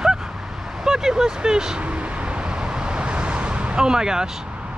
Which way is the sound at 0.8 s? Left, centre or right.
Centre.